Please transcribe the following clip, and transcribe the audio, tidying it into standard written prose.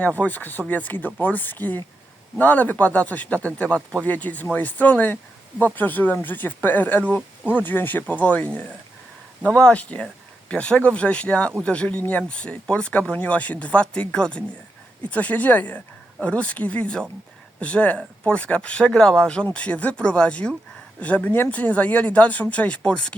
Wojsk sowieckich do Polski. No ale wypada coś na ten temat powiedzieć z mojej strony, bo przeżyłem życie w PRL-u, urodziłem się po wojnie. No właśnie, 1 września uderzyli Niemcy. Polska broniła się 2 tygodnie. I co się dzieje? Ruski widzą, że Polska przegrała, rząd się wyprowadził, żeby Niemcy nie zajęli dalszą część Polski.